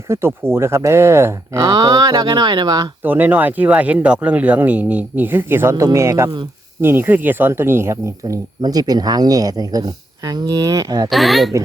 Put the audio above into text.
คือตัวผู้นะครับเด้อ อ๋อ ดอกน้อยๆนะบ่ ตัวน้อยๆที่ว่าเห็นดอกเหลืองๆนี่คือเกสรตัวแม่ครับ นี่คือเกสรตัวนี้ครับนี่ตัวนี้มันที่เป็นหางแง่ตัวนี้คือนี่ หางแงะ ตัวนี้เริ่มเป็น